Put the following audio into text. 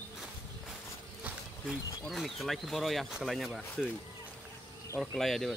Twi oro ni kwlai khe boro ya kwlaina ba twi. Oro kwlai ya de ba.